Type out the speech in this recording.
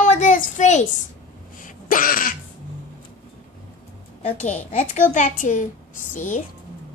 With his face? Bah! Okay, let's go back to Steve.